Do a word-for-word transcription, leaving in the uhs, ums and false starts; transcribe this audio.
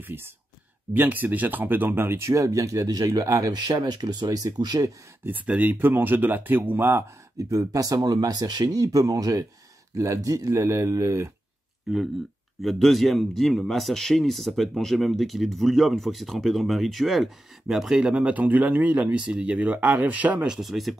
Bien qu'il s'est déjà trempé dans le bain rituel, bien qu'il a déjà eu le Harev Shemesh, que le soleil s'est couché, c'est-à-dire il peut manger de la terouma, il peut pas seulement le Maaser Sheni, il peut manger la, le, le, le, le, le deuxième dîme, le Maaser Sheni, ça, ça peut être mangé même dès qu'il est de Voulium, une fois qu'il s'est trempé dans le bain rituel. Mais après, il a même attendu la nuit. La nuit, il y avait le Harev Shemesh, le soleil s'est